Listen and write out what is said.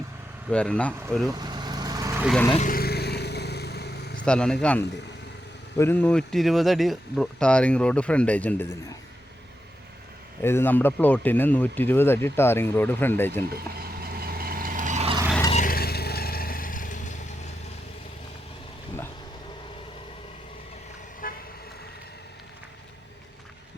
വരണ ഒരു ഇതാണ് സ്ഥലമാണ് കാണുന്നത്. ഒരു 120 അടി tarring road frontage ഉണ്ട് ഇതിന്. ഇത് നമ്മുടെ പ്ലോട്ടിന് 120 അടി tarring road frontage ഉണ്ട്.